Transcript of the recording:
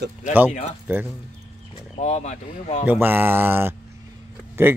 Không, Lên gì nữa? Thế thôi. Bo mà chủ yếu bo. Nhưng mà cái.